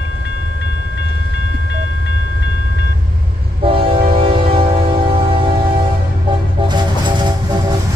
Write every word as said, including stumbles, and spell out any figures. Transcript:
(no speech)